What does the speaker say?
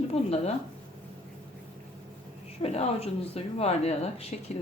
Bunları şöyle avucunuzda yuvarlayarak şekil.